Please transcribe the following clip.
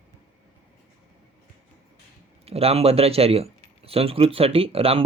Rambhadracharya. संस्कृतसाठी.